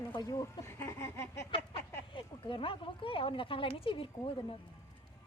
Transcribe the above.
ก็อยู่ กูเกิดมากูบ่เคยเอานี่ล่ะครั้งแรกในชีวิตกูซั่นเนาะ